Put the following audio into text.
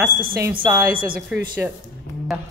That's the same size as a cruise ship. Yeah.